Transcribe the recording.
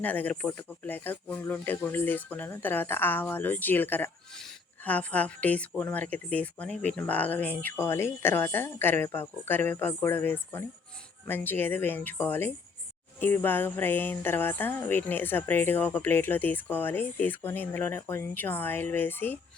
నా దగ్గర పొట్టుపప్పు లేక గుండ్లు ఉంటే గుండ్లు తీసుకున్నాను. తర్వాత ఆవాలు, జీలకర్ర half half tea spoon వరకు అయితే తీసుకొని వీటిని బాగా వేయించుకోవాలి. తర్వాత కరివేపాకు కూడా వేసుకొని మంచిగా అయితే వేయించుకోవాలి. ఇవి బాగా ఫ్రై అయిన తర్వాత వీటిని సపరేట్గా ఒక ప్లేట్లో తీసుకోవాలి. తీసుకొని ఇందులోనే కొంచెం ఆయిల్ వేసి.